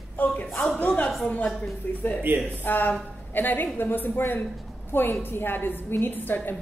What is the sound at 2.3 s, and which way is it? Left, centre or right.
Speech, right.